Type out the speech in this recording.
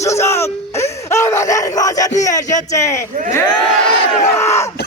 সুযোগ আমাদের মাঝে নিয়ে এসেছে।